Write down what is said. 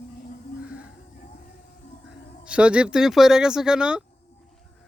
সজীব, তুমি পড়ে গেছো কেন?